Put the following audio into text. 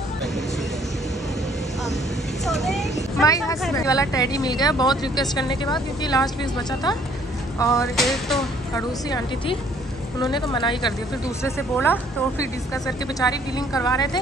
My husband वाला teddy मिल गया बहुत रिक्वेस्ट करने के बाद, क्योंकि लास्ट पीस बचा था। और एक तो पड़ोसी आंटी थी, उन्होंने तो मना ही कर दिया, फिर दूसरे से बोला तो फिर डिस्कस करके बेचारी फीलिंग करवा रहे थे।